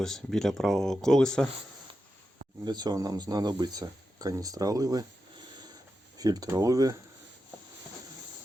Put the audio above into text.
Ось біля правого колеса. Для цього нам знадобиться каністра оливи, фільтр оливи.